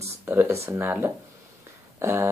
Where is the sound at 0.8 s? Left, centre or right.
Right.